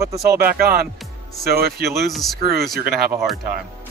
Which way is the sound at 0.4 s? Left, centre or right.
Right.